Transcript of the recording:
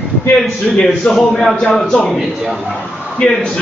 电磁铁是后面要教的重点。电磁。